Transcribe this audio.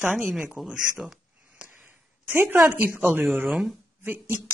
Tane ilmek oluştu. Tekrar ip alıyorum ve 2